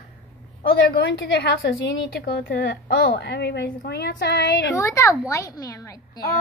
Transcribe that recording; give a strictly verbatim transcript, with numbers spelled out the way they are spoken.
Oh, they're going to their houses. You need to go to the, oh, everybody's going outside. And Who is that white man right there?